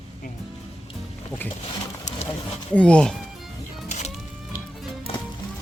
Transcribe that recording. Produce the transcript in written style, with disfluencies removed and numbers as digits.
응. 오케이. 우와.